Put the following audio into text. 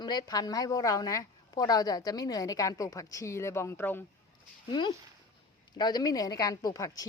เมล็ดพันธุ์มาให้พวกเรานะ พวกเราจะไม่เหนื่อยในการปลูกผักชีเลยบอกตรง เราจะไม่เหนื่อยในการปลูกผักชี